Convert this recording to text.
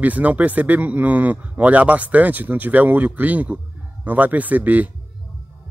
Se não perceber, não olhar bastante, não tiver um olho clínico, não vai perceber.